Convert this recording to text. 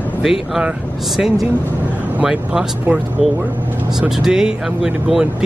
They are sending my passport over. So today I'm going to go and pick